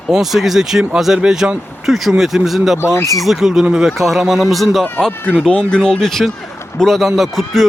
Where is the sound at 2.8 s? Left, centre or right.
Left.